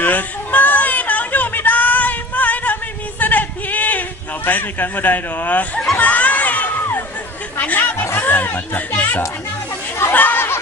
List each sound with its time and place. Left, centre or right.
0.0 s a sound: left
4.5 s speech: left
5.9 s crowd: centre
7.5 s chatter: left
8.0 s speech: left
10.1 s chatter: left